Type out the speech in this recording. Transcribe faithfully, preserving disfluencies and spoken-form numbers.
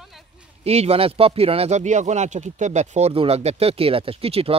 Így van, ez papíron, ez a diagonál, csak itt többet fordulnak, de tökéletes. Kicsit.